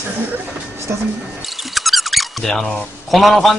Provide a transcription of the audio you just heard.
下積みで、粉のファン。